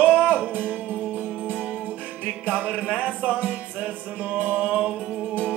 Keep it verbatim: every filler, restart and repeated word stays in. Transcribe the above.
Ріка верне сонце знову.